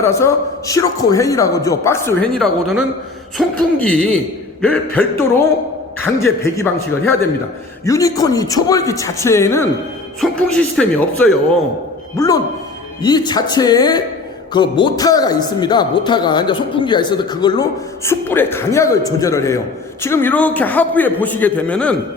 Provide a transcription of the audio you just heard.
따라서 시로코 팬이라고 하죠. 박스 팬이라고 하는 송풍기를 별도로 강제 배기 방식을 해야 됩니다. 유니콘 이 초벌기 자체에는 송풍 시스템이 없어요. 물론 이 자체에 그 모타가 있습니다. 모타가 이제 송풍기가 있어서 그걸로 숯불의 강약을 조절을 해요. 지금 이렇게 하부에 보시게 되면은.